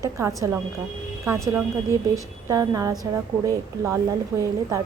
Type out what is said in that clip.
একটা কাঁচা লঙ্কা দিয়ে বেশটা নাড়াচাড়া করে একটু লাল লাল হয়ে এলে।